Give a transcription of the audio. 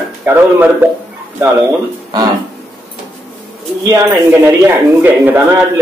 கடவுள் மறுப்பாலும் பொய்யான இங்க நிறைய இங்க தமிழ்நாட்டுல.